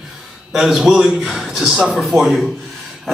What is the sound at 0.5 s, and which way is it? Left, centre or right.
A man's voice, centre.